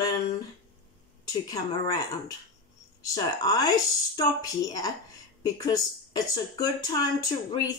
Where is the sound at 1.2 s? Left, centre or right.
Centre.